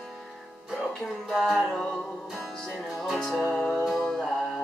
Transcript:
Broken bottles in a hotel lobby.